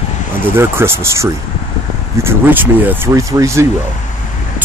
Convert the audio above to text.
under their Christmas tree. You can reach me at 330.